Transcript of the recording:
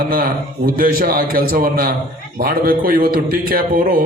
ನನ್ನ ಉದ್ದೇಶ. ಆ ಕೆಲಸವನ್ನ ಮಾಡಬೇಕು. ಇವತ್ತು ಟಿ ಕ್ಯಾಪ್ ಅವರು.